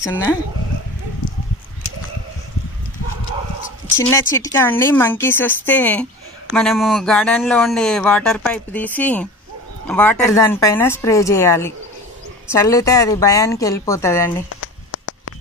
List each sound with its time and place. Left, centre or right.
0.0 s a woman's voice: centre
3.8 s a woman's voice: centre
14.6 s a sound: left